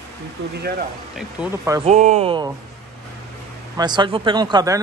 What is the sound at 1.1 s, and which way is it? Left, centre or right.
Speech, centre.